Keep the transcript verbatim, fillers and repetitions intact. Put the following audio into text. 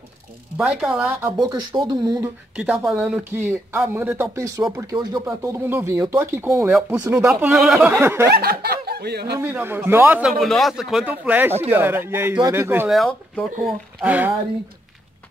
Vai calar a boca de todo mundo que tá falando que a Amanda é tal pessoa, porque hoje deu pra todo mundo vir. Eu tô aqui com o Léo. Putz, não dá pra ver o Léo. Ilumina, amor. Nossa, nossa, quanto flash, aqui, galera. E aí, beleza? tô Aqui com o Léo, tô com a Lari.